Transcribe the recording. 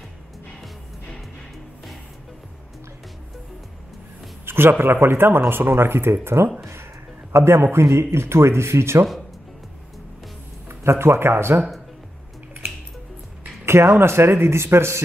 Scusa per la qualità, ma non sono un architetto, no? Abbiamo quindi il tuo edificio, la tua casa, che ha una serie di dispersioni.